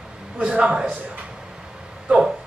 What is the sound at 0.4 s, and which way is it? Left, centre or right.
Speech, centre.